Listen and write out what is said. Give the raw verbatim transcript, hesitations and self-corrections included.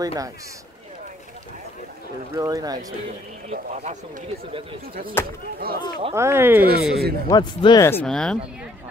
Really nice. They're really nice right here. Hey, what's this, man?